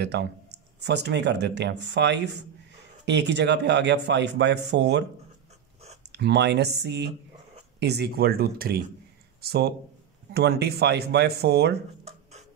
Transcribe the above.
देता हूँ, फर्स्ट में ही कर देते हैं। 5 ए की जगह पे आ गया 5 by 4 minus c is equal to 3। So 25 by 4।